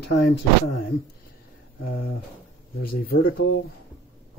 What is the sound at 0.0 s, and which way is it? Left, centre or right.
Speech, left.